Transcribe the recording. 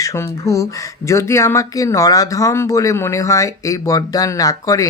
শম্ভু যদি আমাকে নরাধম বলে মনে হয় এই বরদান না করেন।